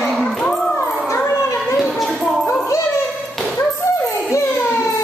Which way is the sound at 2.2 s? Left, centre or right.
Centre.